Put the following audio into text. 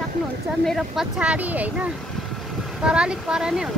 सक्नुहुन्छ मेरो पछाडि हैन, तर अलिक पर नै।